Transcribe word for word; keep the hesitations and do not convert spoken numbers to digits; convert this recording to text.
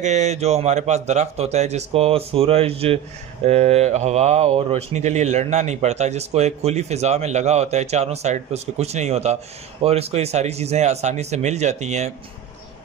कि जो हमारे पास दरख्त होता है जिसको सूरज, हवा और रोशनी के लिए लड़ना नहीं पड़ता, जिसको एक खुली फ़िज़ा में लगा होता है, चारों साइड पे उसको कुछ नहीं होता और इसको ये सारी चीज़ें आसानी से मिल जाती हैं।